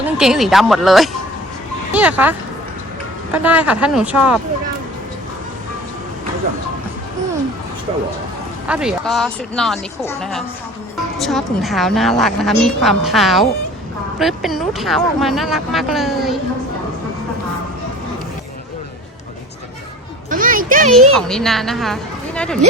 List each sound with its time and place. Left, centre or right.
0.0 s a woman's voice: centre
3.3 s a woman's voice: centre
8.6 s a woman's voice: centre
20.3 s music: right
21.1 s a woman's voice: centre